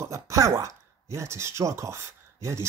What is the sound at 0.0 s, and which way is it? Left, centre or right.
Speech, right.